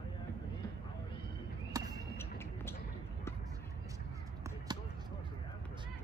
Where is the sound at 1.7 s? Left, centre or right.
Centre.